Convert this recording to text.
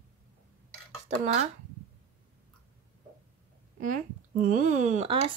Gusto mo? Hmm?